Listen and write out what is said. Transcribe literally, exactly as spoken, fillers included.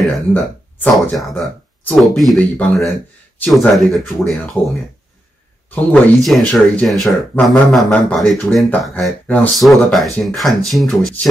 人的、造假的、作弊的一帮人，就在这个竹帘后面。通过一件事儿一件事儿，慢慢慢慢把这竹帘打开，让所有的百姓看清楚现。